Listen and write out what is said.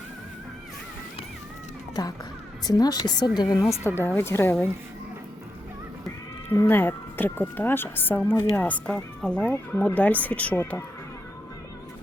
Так, ціна 699 гривень. Не трикотаж, а самов'язка, але модель світшота.